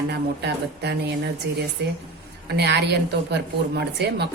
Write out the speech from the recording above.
નાના મોટા બધાને એનર્જી રહેશે અને આર્યન તો ભરપૂર મળશે.